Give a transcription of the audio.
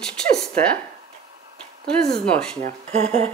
Czyste. To jest znośnie.